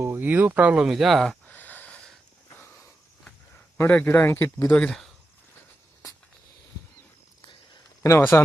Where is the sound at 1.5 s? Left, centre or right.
Left.